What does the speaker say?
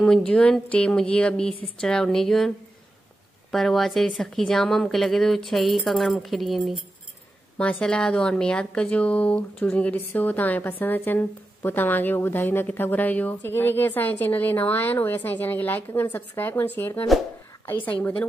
منهنجون آهن، ٽي منهنجي جيڪا ٻي سسٽر آهي ان جون آهن، پر اها ويچاري سخي جام آهي، مونکي لڳي ٿو ڇهه ئي ڪنگڻ مونکي ڏيندي. ماشاءالله دعائن ۾ ياد ڪجو. چوڙين کي ڏسو، توهان کي پسند اچن پوء توهان کي ٻڌائيندا ڪٿان گهرائجو. جيڪي جيڪي اسان جي چينل تي نوان آيا آهن اهي اسان جي چينل کي لائڪ ڪن، سبسڪرائب ڪن، شيئر ڪن ۽ اسان جي ٻڌن.